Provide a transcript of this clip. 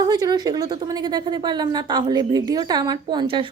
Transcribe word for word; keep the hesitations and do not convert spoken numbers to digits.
হয়েছিল সেগুলো তো তোমাদেরকে দেখাতে পারলাম না, তাহলে ভিডিওটা আমার পঞ্চাশ।